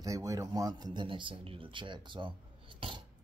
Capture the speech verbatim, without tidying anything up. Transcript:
They wait a month and then they send you the check. So.